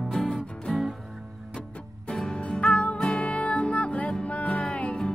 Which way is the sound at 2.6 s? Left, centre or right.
Left.